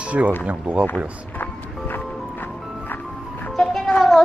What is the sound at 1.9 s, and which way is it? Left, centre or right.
Music, left.